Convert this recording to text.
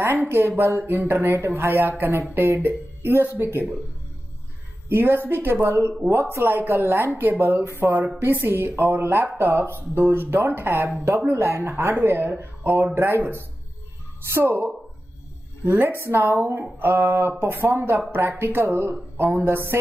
LAN cable internet via connected USB cable. USB cable works like a LAN cable for PC or laptops those don't have WLAN hardware or drivers. So let's now perform the practical on the same.